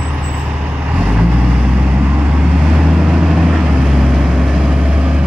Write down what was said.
(no speech)